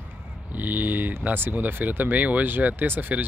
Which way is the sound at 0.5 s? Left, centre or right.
Right.